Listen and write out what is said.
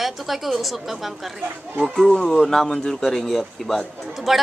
तो क्या क्यों वो सब का काम कर रहे हैं? वो क्यों नामंजूर करेंगे आपकी बात? तो बड़ा।